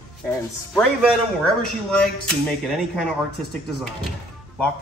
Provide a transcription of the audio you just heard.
And spray venom wherever she likes and make it any kind of artistic design. Lock.